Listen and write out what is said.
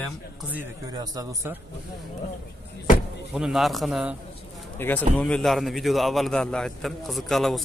Ham qiziydi, ko'ryapsizlar, do'stlar. Buni narxini, egasi nomerlarini videoda avvalida aytdim. Qiziqqanlar bo'lsa.